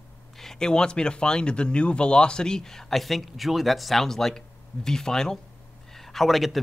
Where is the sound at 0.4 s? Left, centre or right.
Centre.